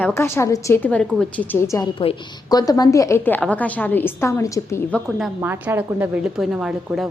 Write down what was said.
అవకాశాలు చేతి వరకు వచ్చి చేజారిపోయి, కొంతమంది అయితే అవకాశాలు ఇస్తామని చెప్పి ఇవ్వకుండా మాట్లాడకుండా వెళ్ళిపోయిన వాళ్ళు కూడా.